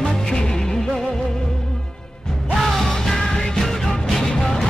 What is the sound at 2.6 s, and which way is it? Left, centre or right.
Music, centre.